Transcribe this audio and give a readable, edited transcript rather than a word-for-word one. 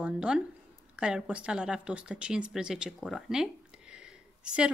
London, care ar costa la raft 115 coroane.